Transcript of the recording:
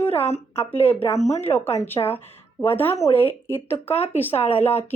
परशुराम आपले ब्राह्मण लोकांच्या वधामुळे इतका पिसाळला.